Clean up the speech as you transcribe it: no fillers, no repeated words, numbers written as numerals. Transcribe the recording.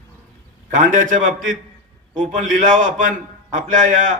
कांद्याच्या बाबतीत ओपन लिलाव आपण आपल्या या.